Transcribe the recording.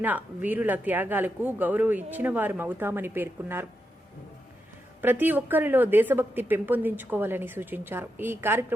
వీరుల త్యాగాలకు గౌరవం ఇచ్చిన వారు అవుతామని పేర్కొన్నారు. ప్రతి ఒక్కరిలో దేశభక్తి పెంపొందించుకోవాలని సూచించారు. ఈ కార్యక్రమం.